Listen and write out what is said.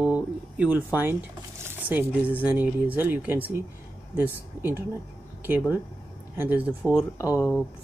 You will find same, this is an ADSL. You can see this internet cable, and there's the four